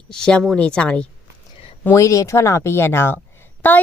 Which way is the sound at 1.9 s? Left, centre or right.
Left.